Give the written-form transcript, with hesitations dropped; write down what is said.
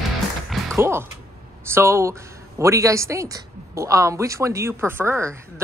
Cool. So what do you guys think? Which one do you prefer?